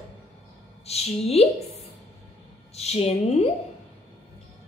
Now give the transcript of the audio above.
Cheeks, chin.